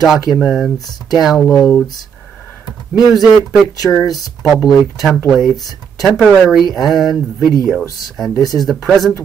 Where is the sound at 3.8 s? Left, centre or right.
Left.